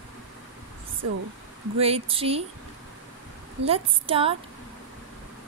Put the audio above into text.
So, grade 3, let's start.